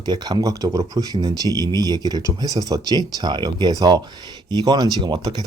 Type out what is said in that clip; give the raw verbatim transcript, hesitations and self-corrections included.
감각적으로 풀 수 있는지 이미 얘기를 좀 했었었지. 자, 여기에서 이거는 지금 어떻게